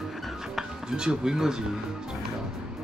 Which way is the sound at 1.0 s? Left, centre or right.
Centre.